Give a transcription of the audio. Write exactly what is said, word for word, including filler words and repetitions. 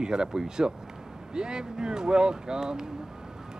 J'aurais pas eu ça. Bienvenue, welcome.